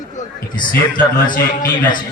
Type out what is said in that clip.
একটি সেভ তার রয়েছে এই ম্যাচে।